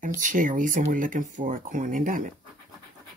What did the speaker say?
And cherries, and we're looking for a coin and diamond.